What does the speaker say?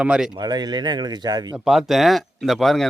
மாதிரி. மழை இல்லைன்னா எங்களுக்கு சாவி. பார்த்தேன், இந்த பாருங்க.